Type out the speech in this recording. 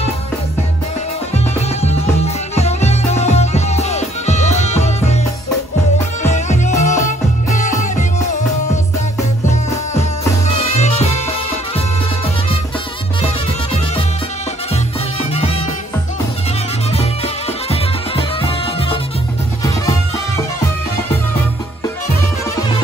Amaneciendo,